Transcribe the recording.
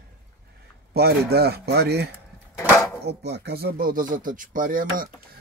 Пари, да, пари. Опа, каза бълдазата, че пари, ама.